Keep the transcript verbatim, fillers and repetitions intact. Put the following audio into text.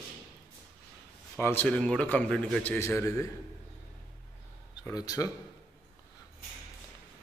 Fall ceiling కూడా కంప్లీట్గా చేశారు. ఇది చూడొచ్చు.